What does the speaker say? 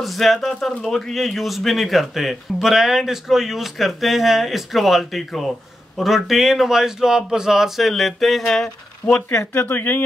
ज़्यादातर लोग ये यूज़ भी नहीं करते, ब्रांड इसको यूज़ करते हैं इस क्वालिटी को। रूटीन वाइज जो आप बाजार से लेते हैं वो कहते तो यही।